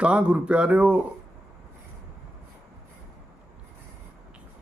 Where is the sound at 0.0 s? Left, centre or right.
Centre.